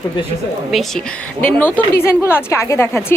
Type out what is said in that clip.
বেশি। দেন নতুন ডিজাইনগুলো আজকে আগে দেখাচ্ছি।